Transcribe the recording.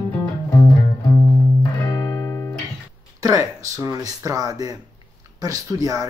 Tre sono le strade per studiare.